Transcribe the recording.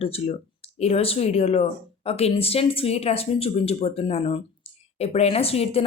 రుచులు. ఈరోజు వీడియోలో ఒక ఇన్స్టెంట్ స్వీట్ రెసిపీని చూపించబోతున్నాను. ఎప్పుడైనా స్వీట్.